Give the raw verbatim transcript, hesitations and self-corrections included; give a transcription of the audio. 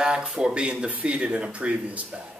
Back for being defeated in a previous battle.